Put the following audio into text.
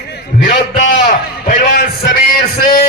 विरुद्ध पैलवान समीर.